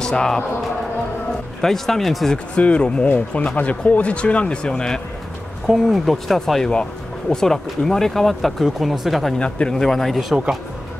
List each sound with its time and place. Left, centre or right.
0.0 s speech: centre
1.6 s speech: centre
2.3 s speech: left
5.7 s speech: centre
9.4 s speech: left
9.8 s speech: centre